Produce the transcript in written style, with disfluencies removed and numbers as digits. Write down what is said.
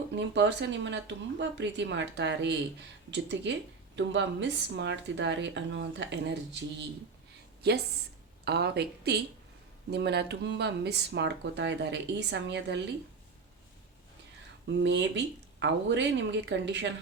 ನಿಮ್ಮ ಪರ್ಸನ್ ನಿಮ್ಮನ್ನು ತುಂಬ ಪ್ರೀತಿ ಮಾಡ್ತಾರೆ, ಜೊತೆಗೆ ತುಂಬ ಮಿಸ್ ಮಾಡ್ತಿದ್ದಾರೆ ಅನ್ನುವಂಥ ಎನರ್ಜಿ. ಎಸ್, ಆ ವ್ಯಕ್ತಿ ನಿಮ್ಮನ್ನು ತುಂಬ ಮಿಸ್ ಮಾಡ್ಕೋತಾ ಇದ್ದಾರೆ ಈ ಸಮಯದಲ್ಲಿ. ಮೇ ಬಿ ಅವರೇ ನಿಮಗೆ ಕಂಡೀಷನ್.